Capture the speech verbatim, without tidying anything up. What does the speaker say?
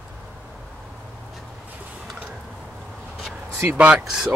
Seat backs.